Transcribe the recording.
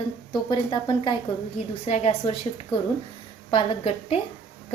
तोपर्यंत आपण काय करू, ही दुसऱ्या गॅसवर शिफ्ट करून पालक गट्टे.